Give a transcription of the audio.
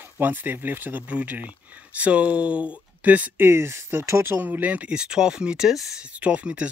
once they've left the broodery. So this is the total length is 12 meters. It's 12 meters